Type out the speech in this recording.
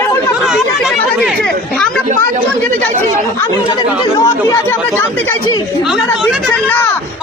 আমরা পাঁচজন যেতে চাইছি। আমি ওনাদের কাছে ল কি আছে আমরা জানতে চাইছি, ওনারা দিচ্ছেন না।